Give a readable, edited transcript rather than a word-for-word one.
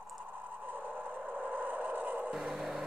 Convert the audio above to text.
(no speech)